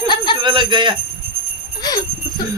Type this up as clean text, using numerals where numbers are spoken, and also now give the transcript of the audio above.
बोला गया।